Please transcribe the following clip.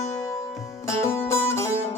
(no speech)